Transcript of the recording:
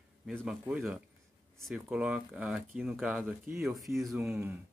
Mesma coisa, ó. Você coloca aqui no caso aqui, eu fiz um.